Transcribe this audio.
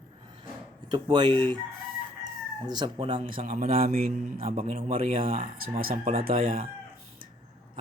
Ito po ay magdasal po ng isang ama namin, Aba Ginoong Maria, sumasampalataya.